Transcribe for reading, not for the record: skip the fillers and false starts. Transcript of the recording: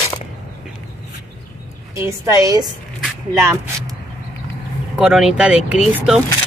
Esta es la coronita de Cristo.